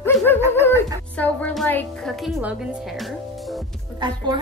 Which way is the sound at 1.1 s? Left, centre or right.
Centre.